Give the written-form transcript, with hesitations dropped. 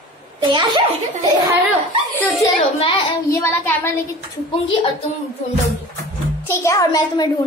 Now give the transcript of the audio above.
तैयार है? तैयार हो? तो चलो मैं ये वाला कैमरा लेके छुपूंगी और तुम ढूंढोगी। ठीक है, और मैं तुम्हें ढूंढ।